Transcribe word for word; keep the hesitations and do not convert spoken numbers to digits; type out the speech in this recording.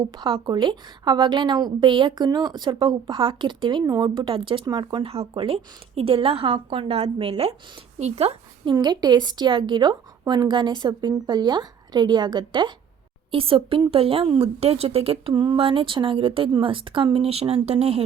ಉಪ್ಪು ಹಾಕ್ಕೊಳ್ಳಿ. ಆವಾಗಲೇ ನಾವು ಬೇಯೋಕ್ಕೂ ಸ್ವಲ್ಪ ಉಪ್ಪು ಹಾಕಿರ್ತೀವಿ, ನೋಡ್ಬಿಟ್ಟು ಅಡ್ಜಸ್ಟ್ ಮಾಡ್ಕೊಂಡು ಹಾಕ್ಕೊಳ್ಳಿ. ಇದೆಲ್ಲ ಹಾಕ್ಕೊಂಡಾದಮೇಲೆ ಈಗ ನಿಮಗೆ ಟೇಸ್ಟಿಯಾಗಿರೋ ಒಣಗಾನೆ ಸೊಪ್ಪಿನ ಪಲ್ಯ ರೆಡಿ ಆಗುತ್ತೆ. ಈ ಸೊಪ್ಪಿನ ಪಲ್ಯ ಮುದ್ದೆ ಜೊತೆಗೆ ತುಂಬಾ ಚೆನ್ನಾಗಿರುತ್ತೆ. ಇದು ಮಸ್ತ್ ಕಾಂಬಿನೇಷನ್ ಅಂತಲೇ.